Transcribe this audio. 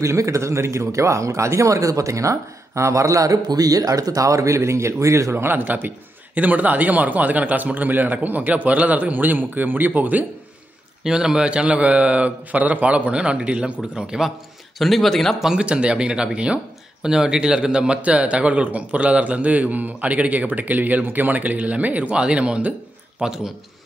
கிட்டத்தட்ட நெருங்கிடும். ஓகேவா? உங்களுக்கு அதிகமாக இருக்கிறது பார்த்தீங்கன்னா வரலாறு, புவியியல், அடுத்து தாவரவியல், விலங்கியல், உயிரியல் சொல்லுவாங்களா அந்த டாபிக், இது மட்டும் தான் அதிகமாக இருக்கும். அதுக்கான கிளாஸ் மட்டும் நம்ம நடக்கும். ஓகேவா? பொருளாதாரத்துக்கு முடிய போகுது. நீங்கள் வந்து நம்ம சேனலை ஃபர்தராக ஃபாலோ பண்ணுங்கள், நான் டீட்டெயிலாம் கொடுக்குறேன். ஓகேவா? ஸோ இன்றைக்கி பார்த்தீங்கன்னா பங்குச்சந்தை அப்படிங்கிற டாப்பிக்கையும் கொஞ்சம் டீட்டெயிலாக இருக்குது. இந்த மற்ற தகவல்கள் இருக்கும், பொருளாதாரத்துலேருந்து அடிக்கடி கேட்கப்பட்ட கேள்விகள், முக்கியமான கேள்விகள் எல்லாமே இருக்கும். அதையும் நம்ம வந்து பார்த்துருவோம்.